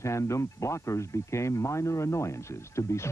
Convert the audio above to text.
Tandem, blockers became minor annoyances to be.